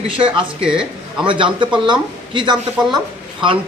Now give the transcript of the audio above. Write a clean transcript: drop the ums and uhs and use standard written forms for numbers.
বিষয়ে আজকে আমরা জানতে পারলাম, কি জানতে পারলাম? ফান্ড।